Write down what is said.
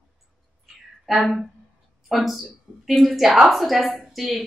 Und ging es dir auch so, dass die